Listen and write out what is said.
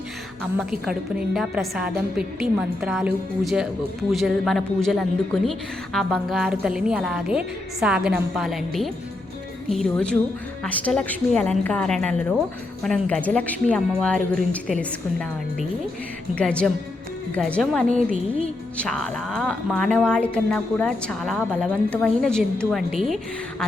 అమ్మకి కడుపు నిండా ప్రసాదం పెట్టి మంత్రాలు పూజలు మన పూజలు అందుకుని ఆ బంగారు తల్లిని అలాగే సాగనంపాలండి. ఈరోజు అష్టలక్ష్మి అలంకరణలో మనం గజలక్ష్మి అమ్మవారి గురించి తెలుసుకుందామండి. గజం అనేది చాలా మానవాళి కన్నా కూడా చాలా బలవంతమైన జంతువు అండి.